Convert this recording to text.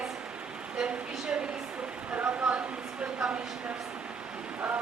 Then fisheries, తర్వాత municipal commissioners.